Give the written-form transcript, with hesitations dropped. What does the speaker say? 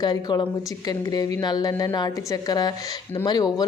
கறி குழம்பு, chicken gravy, நல்லெண்ணெய், நாட்டு சக்கரை, இந்த மாதிரி ஒவ்வொரு.